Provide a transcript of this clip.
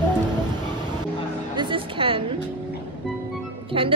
This is Ken. Ken.